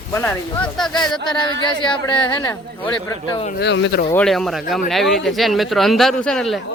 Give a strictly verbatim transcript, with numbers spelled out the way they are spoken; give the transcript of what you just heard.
બના રહી તો ગાઈસ, અત્યારે આવી ગયા છીએ આપણે હે ને હોળી પ્રગટાવવાનું. મિત્રો, હોળી અમારા ગામની આવી રીતે છે ને મિત્રો, અંધારું છે ને એટલે.